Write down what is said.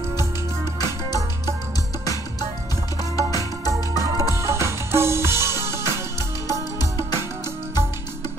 (no speech)